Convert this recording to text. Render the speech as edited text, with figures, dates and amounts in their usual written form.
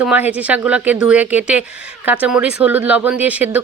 মা হেঁচি শাকগুলোকে ধুয়ে কেটে কাঁচামরিচ, হলুদ, লবণ দিয়ে সেদ্ধ।